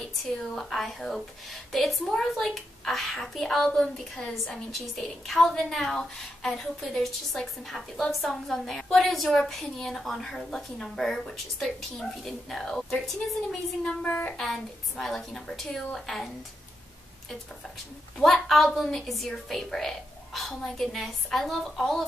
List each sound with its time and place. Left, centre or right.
0.6 s speech: centre
13.8 s a sound: centre
14.4 s speech: centre
18.2 s speech: centre